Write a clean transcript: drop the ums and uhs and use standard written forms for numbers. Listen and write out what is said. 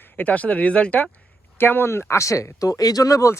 এটা আসলে রেজাল্টটা কেমন আসে। তো এই জন্য বলছি।